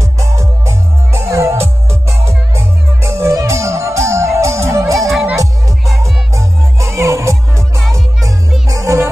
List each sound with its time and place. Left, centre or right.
0.0 s music: right
5.9 s music: centre
6.3 s music: right